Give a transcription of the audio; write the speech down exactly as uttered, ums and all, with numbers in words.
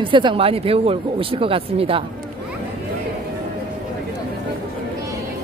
세상 많이 배우고 오실 것 같습니다.